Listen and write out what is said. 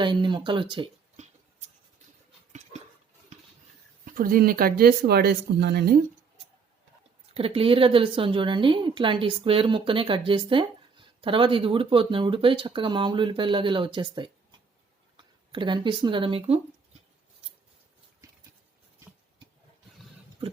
ఇన్ని మొక్కలు వచ్చాయి. ఇప్పుడు దీన్ని కట్ చేసి వాడేసుకుంటున్నానండి. ఇక్కడ క్లియర్గా తెలుస్తుంది చూడండి. ఇట్లాంటి స్క్వేర్ ముక్కనే కట్ చేస్తే తర్వాత ఇది ఊడిపోతుంది. ఊడిపోయి చక్కగా మామూలు ఉల్లిపాయలాగా ఇలా వచ్చేస్తాయి. ఇక్కడ కనిపిస్తుంది కదా మీకు. ఇప్పుడు